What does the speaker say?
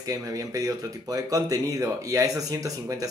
Que me habían pedido otro tipo de contenido y a esos 150